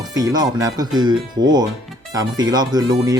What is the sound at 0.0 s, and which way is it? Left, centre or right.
Speech, centre.